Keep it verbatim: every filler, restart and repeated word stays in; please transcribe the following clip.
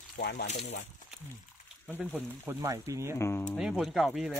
หวานหวานตัวนี้หวาน มันเป็นผลผลใหม่ปีนี้ อืม อันนี้ผลเก่าปีที่แล้ว